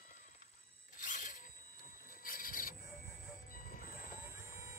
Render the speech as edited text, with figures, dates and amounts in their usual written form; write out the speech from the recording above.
(no speech)